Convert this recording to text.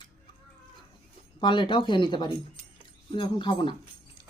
পারলে এটাও খেয়ে নিতে পারি, আমি এখন খাবো না।